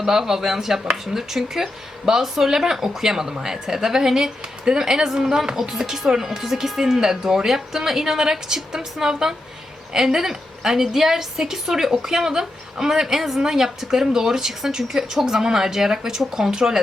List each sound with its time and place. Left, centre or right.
0.0 s speech: centre